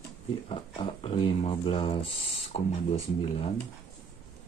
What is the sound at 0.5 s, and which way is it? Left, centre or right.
Speech, left.